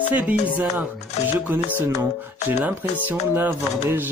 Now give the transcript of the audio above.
C'est bizarre, je connais ce nom, j'ai l'impression de l'avoir déjà.